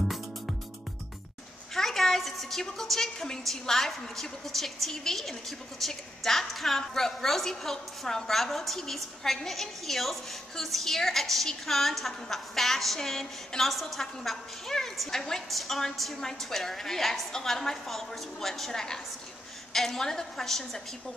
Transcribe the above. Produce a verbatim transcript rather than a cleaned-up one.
Hi guys, it's the Cubicle Chick coming to you live from the Cubicle Chick T V and the cubicle chick dot com. Ro- Rosie Pope from Bravo T V's Pregnant in Heels, who's here at ChiCon talking about fashion and also talking about parenting. I went onto my Twitter and I Yeah. asked a lot of my followers, what should I ask you? And one of the questions that people